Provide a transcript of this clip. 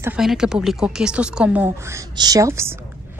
Esta Finder que publicó que estos como shelves.